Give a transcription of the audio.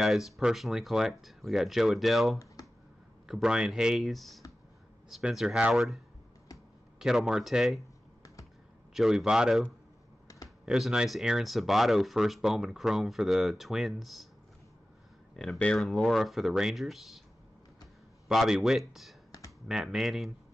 Guys personally collect. We got Jo Adell, Ke'Bryan Hayes, Spencer Howard, Ketel Marte, Joey Votto. There's a nice Aaron Sabato first Bowman Chrome for the Twins. And a Baron Laura for the Rangers. Bobby Witt, Matt Manning.